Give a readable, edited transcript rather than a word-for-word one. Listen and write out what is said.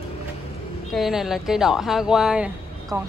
Cây này là cây đỏ Hawaii nè, còn.